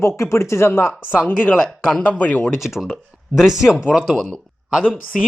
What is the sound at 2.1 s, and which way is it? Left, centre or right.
Speech, left.